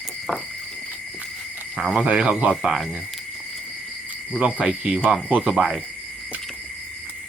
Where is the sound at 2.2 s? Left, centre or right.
Right.